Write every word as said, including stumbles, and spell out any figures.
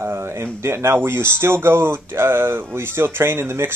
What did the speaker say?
Uh, and now, will you still go? Uh, will you still train in the mixed